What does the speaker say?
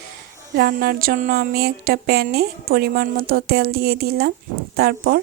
রান্নার জন্য আমি একটা প্যানে পরিমাণ মতো তেল দিয়ে দিলাম। তারপর